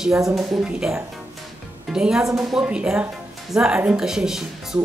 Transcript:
Ya zama kofi ɗaya. Idan ya zama kofi ɗaya, za a rinƙa shan shi so.